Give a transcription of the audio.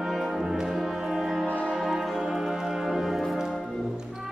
(no speech)